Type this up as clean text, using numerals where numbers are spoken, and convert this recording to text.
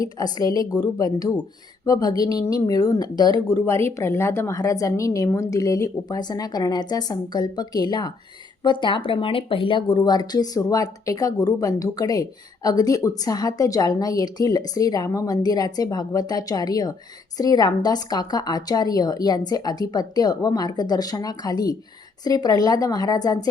असलेले गुरुबंधू व भगिनींनी मिळून दर गुरुवारी प्रल्हाद महाराजांनी नेमून दिलेली उपासना करण्याचा संकल्प केला व त्याप्रमाणे पहिल्या गुरुवारची सुरुवात एका गुरुबंधूकडे अगदी उत्साहात जालना येथील श्री राम मंदिराचे भागवताचार्य श्री रामदास काका आचार्य यांचे आधिपत्य व मार्गदर्शनाखाली श्री प्रल्हाद महाराजांचे.